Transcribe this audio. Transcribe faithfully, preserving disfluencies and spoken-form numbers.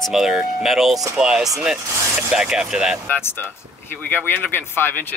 Some other metal supplies, and then head back after that. That stuff. He, we got. We ended up getting five inches.